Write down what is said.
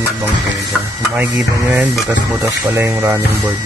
Ibang pyesa. Kung makikita nyo yan, butas-butas pala yung running board.